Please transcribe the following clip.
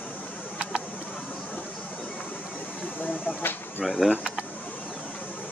Right there.